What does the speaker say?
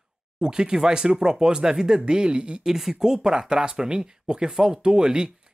O que que vai ser o propósito da vida dele. E ele ficou para trás para mim porque faltou ali.